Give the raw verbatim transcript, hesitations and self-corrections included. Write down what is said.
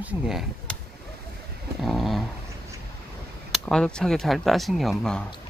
게 어, 가득 차게 잘 따신 게 엄마.